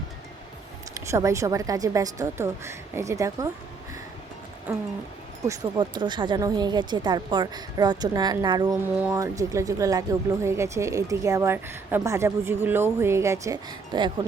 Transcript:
সবাই সবার কাজে ব্যস্ত। তো এই যে দেখো পুষ্পপত্র সাজানো হয়ে গেছে, তারপর রচনা, নাড়ু, মোয়া যেগুলো যেগুলো লাগে ওগুলো হয়ে গেছে। এদিকে আবার ভাজাভুজিগুলোও হয়ে গেছে। তো এখন।